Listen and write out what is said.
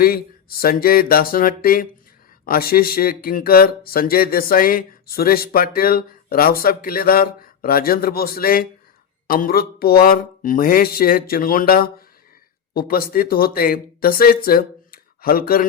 संजय दासनहट्टी, आशिष किंकर, संजय देसाई, सुरेश पाटील, रावसाहेब किल्लेदार, राजेंद्र भोसले, अमृत पवार, महेश चिनगोंडा उपस्थित होते. तसेच हलकर्णी.